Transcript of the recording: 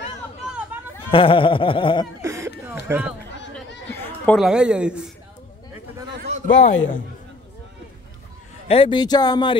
Por la bella, dice. Vaya. Bicha amarilla.